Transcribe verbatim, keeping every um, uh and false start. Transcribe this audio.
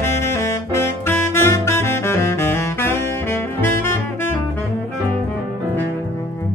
(no speech)